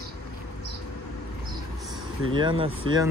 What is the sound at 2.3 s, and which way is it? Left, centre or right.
Speech, centre.